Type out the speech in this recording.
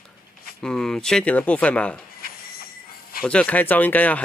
缺点的部分嘛，我这个开招应该要。